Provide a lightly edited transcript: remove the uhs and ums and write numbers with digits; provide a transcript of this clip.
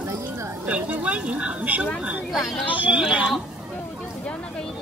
北部湾银行收款10元。就比较那个一点。